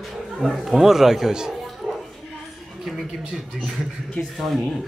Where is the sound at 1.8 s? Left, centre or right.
Right.